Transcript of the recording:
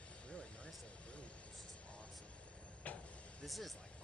Really nice little booth. It's just awesome. This is like